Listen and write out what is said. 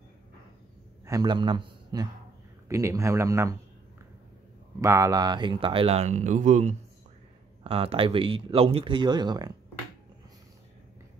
25 năm nha. Kỷ niệm 25 năm. Bà là hiện tại là nữ vương tại vị lâu nhất thế giới rồi các bạn.